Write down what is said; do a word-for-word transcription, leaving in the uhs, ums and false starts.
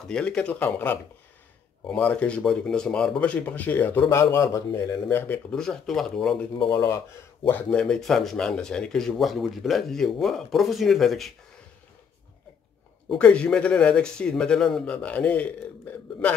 القضية اللي كتلقاه مغربي. هما راه كيجيبوا هذوك الناس المغاربة باش يبقاش يهضروا مع المغاربة تما، لأن ما يقدروش يحطوا واحد هولندي تما ولا واحد ما, ما يتفاهمش مع الناس. يعني كيجيب واحد ولد البلاد اللي هو professionnel في هذاك الشيء. وكيجي مثلا هذاك السيد مثلا يعني ما.